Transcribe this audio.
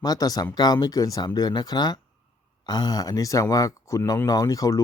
มาตรา 39 ไม่เกิน 3 เดือนนะครับ อันนี้แสดงว่าคุณน้องๆนี่เขารู้